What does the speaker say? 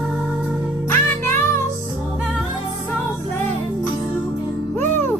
I know that I'm so blessed. Woo!